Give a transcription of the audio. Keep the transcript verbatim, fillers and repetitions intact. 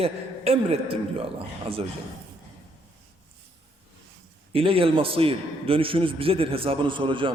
Emrettim diyor Allah Azze ve Celle. İleyyel masir, dönüşünüz bizedir, hesabını soracağım.